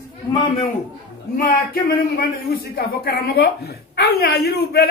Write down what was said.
N m'a mɛn o. Maa 120 de y'u sigi k'a fɔ karamɔgɔ, anw y'a yiriw bɛɛ.